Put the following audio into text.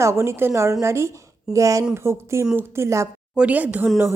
অগণিত নরনারী জ্ঞান ভক্তি মুক্তি লাভ করিয়া ধন্য।